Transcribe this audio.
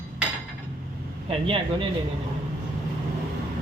แผ่นแยกตัวนี้เนี่ย